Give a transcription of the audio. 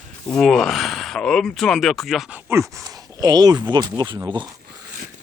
우와, 엄청난데요, 크기가. 어휴, 어우, 무겁습니다, 무거워.